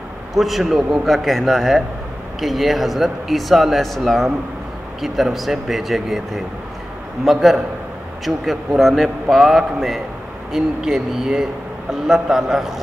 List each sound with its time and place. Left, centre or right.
0.3 s speech: centre
1.0 s speech: centre